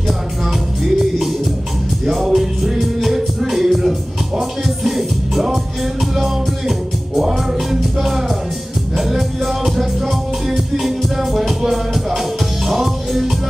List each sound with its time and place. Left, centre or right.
2.0 s music: centre
7.2 s music: centre